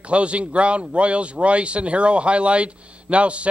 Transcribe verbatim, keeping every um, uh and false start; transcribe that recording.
Closing ground, Royals Royce and Hero Highlight now.